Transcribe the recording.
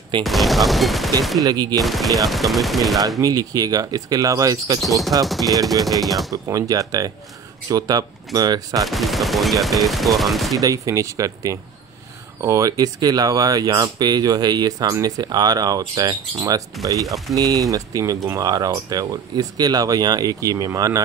हैं। आपको कैसी लगी गेम प्ले आप कमेंट में लाजमी लिखिएगा। इसके अलावा इसका चौथा प्लेयर जो है यहाँ पे पहुँच जाता है, चौथा साथी इसका पहुँच जाता है, इसको हम सीधा ही फिनिश करते हैं। और इसके अलावा यहाँ पे जो है ये सामने से आ रहा होता है, मस्त भाई अपनी मस्ती में घुमा रहा होता है। और इसके अलावा यहाँ एक ये मेहमान आ